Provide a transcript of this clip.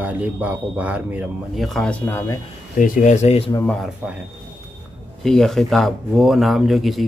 गालिब, बाक़ो बहार, मीर अम्मन, ये ख़ास नाम है, तो इसी वजह से इसमें मारफा है। ठीक है। ख़िताब वो नाम जो किसी